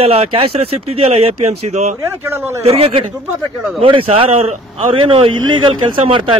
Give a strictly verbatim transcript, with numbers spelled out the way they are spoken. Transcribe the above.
Cash receipt ಇದೆಯಲ್ಲ A P M ಸಿದು. ಏನು ಕೇಳಲ್ವಲ್ಲ. ತೆರಿಗೆ ಕಟ್ಟಿ ದುಡ್ಡು ಮಾತ್ರ ಕೇಳೋದು. ನೋಡಿ ಸರ್, ಅವ್ರು ಅವ್ರೇನು ಇಲ್ಲಿಗಲ್ ಕೆಲಸ ಮಾಡ್ತಾ.